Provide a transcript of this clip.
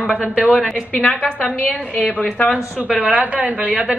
Bastante buenas. Espinacas también, porque estaban súper baratas. En realidad